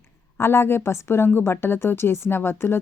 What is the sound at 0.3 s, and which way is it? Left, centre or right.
A woman's voice, left.